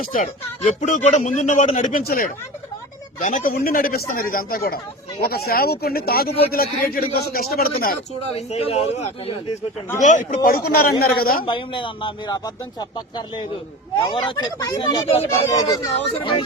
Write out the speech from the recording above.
వస్తాడు. ఎప్పుడూ కూడా ముందున్నవాడు నడిపించలేడు, వెనక ఉండి నడిపిస్తున్నారు. ఇదంతా కూడా ఒక సేవకుడిని తాగుబోతులా క్రియేట్ చేయడం కోసం కష్టపడుతున్నారు. ఇదిగో ఇప్పుడు పడుకున్నారంటున్నారు కదా. భయం లేదన్నా, మీరు అబద్ధం చెప్పక్కర్లేదు. ఎవరో చెప్పక్కర్లేదు.